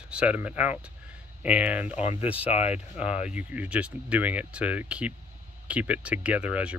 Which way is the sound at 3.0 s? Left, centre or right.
Centre.